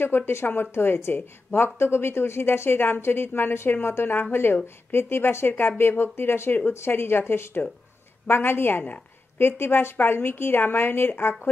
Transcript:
করতে সমর্থ হয়েছে। ভক্তকবি তুলসীদাসের রামচরিত মানসের মতো না হলেও কৃত্তিবাসের কাব্যে ভক্তিরসের উৎসারী যথেষ্ট। বাঙালিয়ানা। কৃত্তিবাস বাল্মীকি রামায়ণের।